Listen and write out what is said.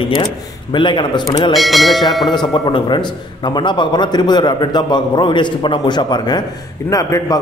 Bell ஐக்கானை press பண்ணுங்கள், like பண்ணுங்கள், ஷேர் பண்ணுங்கள், சப்போர்ட் பண்ணுங்கள். ஃப்ரெண்ட்ஸ், நம்ம என்ன பார்க்க போகிறோம், திருப்பதியோட அப்டேட் தான் பார்க்க போகிறோம். வீடியோ ஸ்கிப் பண்ணாம முழுசா பாருங்கள். என்ன அப்டேட் பார்க்க